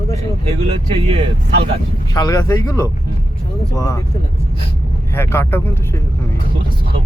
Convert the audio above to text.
এগুলো হচ্ছে ইয়ে শাল গাছ। শাল গাছ এইগুলো? বাহ। দেখতে লাগছে। হ্যাঁ, কাঠটাও কিন্তু সেরকমই। সব।